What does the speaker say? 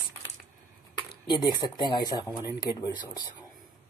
ये देख सकते हैं गाइस आप हमारे इन कैडबरी शॉर्ट्स को।